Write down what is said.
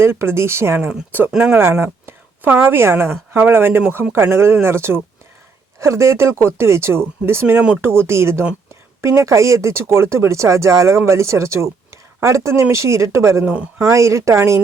പ്രതീക്ഷയാണ്, സ്വപ്നങ്ങളാണ്, ഭാവിയാണ്. അവൾ അവന്റെ മുഖം കണ്ണുകളിൽ നിറച്ചു, ഹൃദയത്തിൽ കൊത്തിവെച്ചു. ബിസ്മിന മുട്ടുകുത്തിയിരുന്നു. പിന്നെ കൈ എത്തിച്ച് കൊളുത്തു പിടിച്ച ആ ജാലകം വലിച്ചെറിച്ചു. അടുത്ത നിമിഷം ഇരുട്ട് പരന്നു. ആ ഇരുട്ടാണ് ഇനി.